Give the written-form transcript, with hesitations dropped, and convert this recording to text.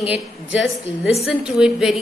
It, just listen to it very